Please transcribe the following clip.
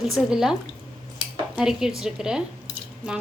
இதில் நறுக்கி வச்சுருக்கிற.